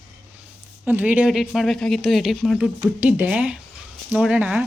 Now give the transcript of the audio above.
ಒಂದು video edit ಮಾಡಬೇಕಾಗಿತ್ತು, edit ಮಾಡಿಬಿಟ್ಟು ಬಿಟ್ಟಿದ್ದೆ. ನೋಡೋಣ.